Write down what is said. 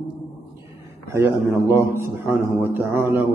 حياء من الله سبحانه وتعالى.